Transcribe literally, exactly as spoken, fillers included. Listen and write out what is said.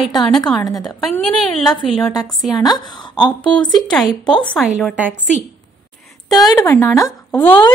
ആയിട്ടാണ് കാണുന്നത്. അപ്പം ഇങ്ങനെയുള്ള ഫിലോടാക്സിയാണ് opposite type of phyllotaxy. Third one ആണ്.